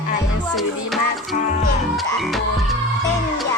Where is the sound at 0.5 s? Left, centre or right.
Centre.